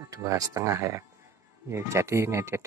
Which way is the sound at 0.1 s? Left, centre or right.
Right.